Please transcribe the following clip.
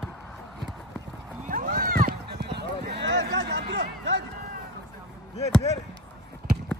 Ver, ver.